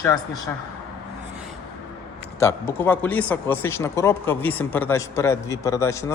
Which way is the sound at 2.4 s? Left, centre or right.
Centre.